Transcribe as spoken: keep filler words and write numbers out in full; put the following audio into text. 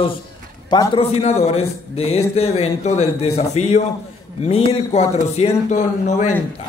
Los patrocinadores de este evento del desafío mil cuatrocientos noventa.